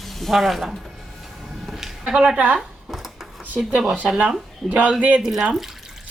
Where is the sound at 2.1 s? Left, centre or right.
Centre.